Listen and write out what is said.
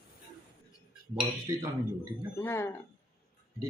বড় পিসটাই তো আমি নেবো, ঠিক না? হ্যাঁ।